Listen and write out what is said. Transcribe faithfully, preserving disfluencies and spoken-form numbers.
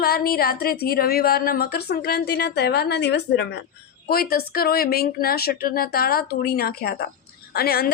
મંગળવારની રાત્રેથી રવિવારના મકર સંક્રાંતિના તહેવારના દિવસ દરમિયાન કોઈ તસ્કરોએ બેંકના શટરના તાળા તોડી નાખ્યા હતા અને અંદર.